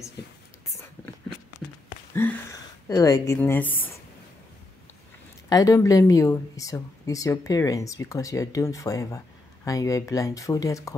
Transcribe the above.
Oh my goodness. I don't blame you. It's your parents, because you're doomed forever and you're a blindfolded.